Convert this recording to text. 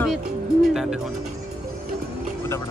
تابع هنا.